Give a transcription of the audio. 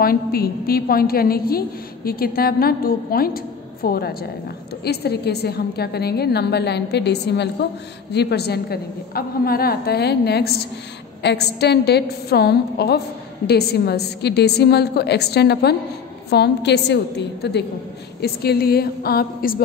Point P, P point यानी कि ये कितना है अपना 2.4 आ जाएगा। तो इस तरीके से हम क्या करेंगे, नंबर लाइन पे डेसिमल को रिप्रेजेंट करेंगे। अब हमारा आता है next extended form of decimals, कि डेसिमल को एक्सटेंड अपन फॉर्म कैसे होती है। तो देखो इसके लिए आप इस